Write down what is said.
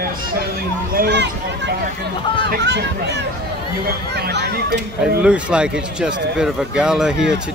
Selling loads of bargain picture frames. You won't find anything. It looks like it's just a bit of a gala here today.